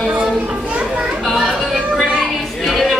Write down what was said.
By the grace.